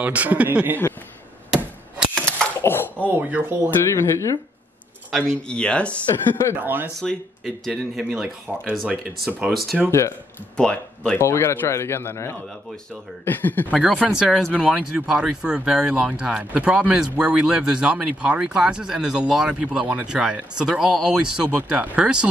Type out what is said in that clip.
Oh, your whole hand. Did it even hit you? I mean, yes. Honestly, it didn't hit me like hard as like it's supposed to. Yeah. But like, well, we gotta try it again then, right? No, that voice still hurt. My girlfriend Sarah has been wanting to do pottery for a very long time. The problem is where we live, there's not many pottery classes and there's a lot of people that want to try it. So they're all always so booked up. Her